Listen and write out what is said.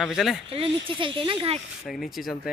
यहाँ पे चले, चलो नीचे चलते हैं ना घाट। नीचे चलते हैं।